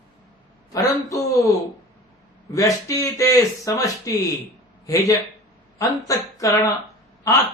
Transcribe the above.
परंतु व्यष्टी ते समष्टी हे जे अंतःकरण.